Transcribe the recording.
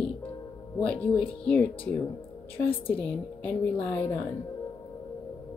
What you adhered to, trusted in, and relied on.